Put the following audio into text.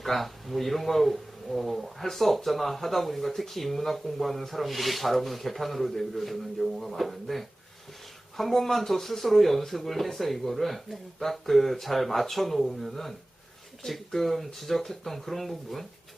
뭐 이런 걸 할 수 없잖아 하다 보니까 특히 인문학 공부하는 사람들이 발음을 개판으로 내버려두는 경우가 많은데 한 번만 더 스스로 연습을 해서 이거를 딱 그 잘 맞춰 놓으면은 지금 지적했던 그런 부분.